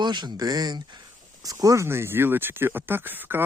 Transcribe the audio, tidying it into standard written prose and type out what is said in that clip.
Кожен день з кожної гілочки отак.